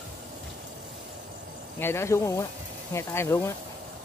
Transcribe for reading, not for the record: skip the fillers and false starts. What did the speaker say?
Ngay đó xuống luôn á, ngay tay mình luôn á.